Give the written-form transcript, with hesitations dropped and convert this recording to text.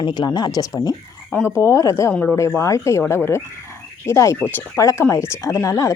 பண்ணிக்கலான்னு adjust பண்ணி அவங்க போகிறது அவங்களுடைய வாழ்க்கையோட ஒரு இதாகி போச்சு, பழக்கமாயிருச்சு. அதனால் அதை.